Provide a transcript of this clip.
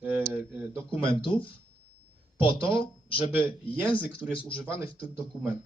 dokumentów po to, żeby język, który jest używany w tych dokumentach,